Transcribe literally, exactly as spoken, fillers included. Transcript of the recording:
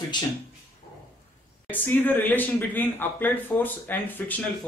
Friction. Let's see the relation between applied force and frictional force.